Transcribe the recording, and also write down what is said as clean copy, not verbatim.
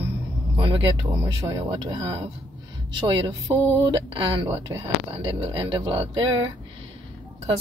When we get home, we'll show you what we have. Show you the food and what we have, and then we'll end the vlog there. Because